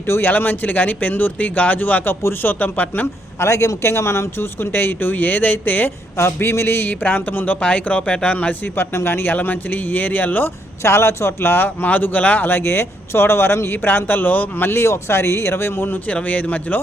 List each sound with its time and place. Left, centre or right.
0.1 s a man's voice: left
3.4 s speech: left
4.6 s a man's voice: left
6.1 s a man's voice: left
8.6 s a man's voice: left
9.3 s a man's voice: left
10.8 s a man's voice: left
16.0 s a man's voice: left